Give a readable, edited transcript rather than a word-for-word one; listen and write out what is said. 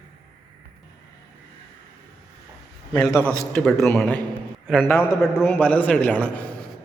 മേലത്തെ ഫസ്റ്റ് ബെഡ്റൂമാണ്. രണ്ടാമത്തെ ബെഡ്റൂം വലത് സൈഡിലാണ്.